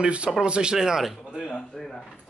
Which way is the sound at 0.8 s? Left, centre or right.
Centre.